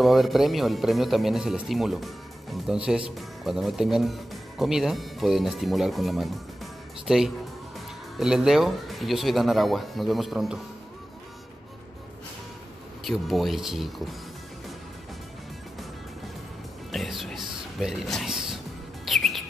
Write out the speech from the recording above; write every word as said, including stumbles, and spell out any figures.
Va a haber premio, el premio también es el estímulo. Entonces, cuando no tengan comida, pueden estimular con la mano. Stay. Él es Leo y yo soy Dan Aragua. Nos vemos pronto. Qué boy, chico. Eso es. Very nice.